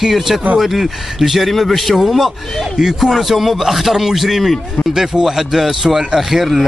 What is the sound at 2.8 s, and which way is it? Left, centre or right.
Speech, centre.